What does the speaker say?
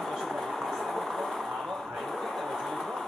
Aber einen kriegt er natürlich noch.